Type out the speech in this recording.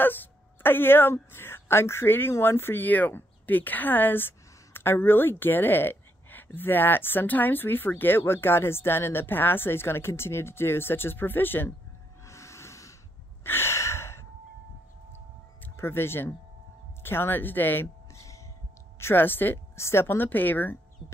Yes, I am. I'm creating one for you because I really get it that sometimes we forget what God has done in the past that he's going to continue to do, such as provision. Provision. Count it today. Trust it. Step on the paver.